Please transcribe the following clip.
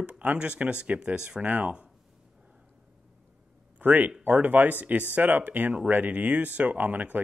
I'm just going to skip this for now. Great, our device is set up and ready to use, so I'm going to click